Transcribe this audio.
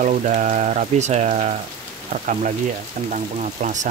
Kalau udah rapi saya rekam lagi ya tentang pengamplasan.